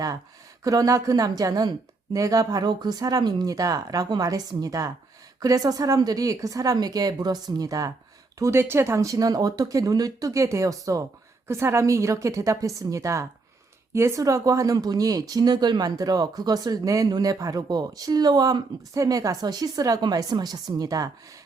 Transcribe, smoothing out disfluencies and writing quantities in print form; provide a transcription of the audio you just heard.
그러나 그 남자는 내가 바로 그 사람입니다. 라고 말했습니다. 그래서 사람들이 그 사람에게 물었습니다. 도대체 당신은 어떻게 눈을 뜨게 되었소? 그 사람이 이렇게 대답했습니다. 예수라고 하는 분이 진흙을 만들어 그것을 내 눈에 바르고 실로암 샘에 가서 씻으라고 말씀하셨습니다.